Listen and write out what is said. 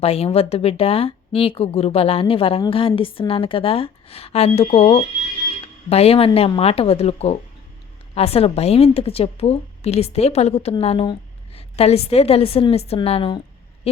భయం వద్దు బిడ్డ, నీకు గురుబలాన్ని వరంగా అందిస్తున్నాను కదా, అందుకో భయం అనే మాట వదులుకో. అసలు భయం ఎందుకు చెప్పు? పిలిస్తే పలుకుతున్నాను, తలిస్తే దర్శనమిస్తున్నాను.